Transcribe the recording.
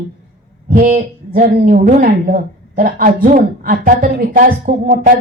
हे जर निवडून आणलं तर अजून आता तर विकास खूप मोठा.